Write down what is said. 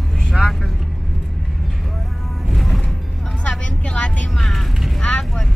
Chácara. Estamos sabendo que lá tem uma água.